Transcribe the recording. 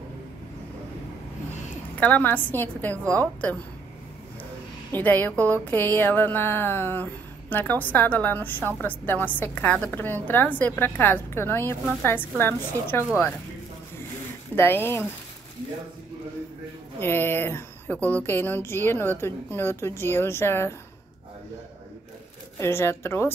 Aquela massinha que fica em volta. E daí eu coloquei ela na calçada lá no chão pra dar uma secada pra mim trazer pra casa, porque eu não ia plantar isso aqui lá no sítio agora. Daí, eu coloquei num dia, no outro dia eu já trouxe.